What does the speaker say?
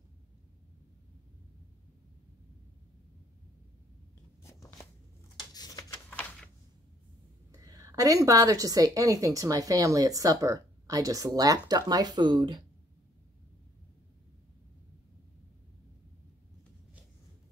I didn't bother to say anything to my family at supper. I just lapped up my food.